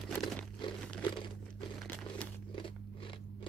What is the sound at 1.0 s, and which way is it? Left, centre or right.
Crumpling, centre.